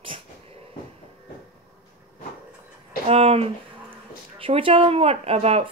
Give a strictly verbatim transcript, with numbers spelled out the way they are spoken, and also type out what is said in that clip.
Um, should we tell them what about